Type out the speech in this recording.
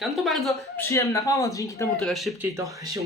To bardzo przyjemna pomoc, dzięki temu trochę szybciej to się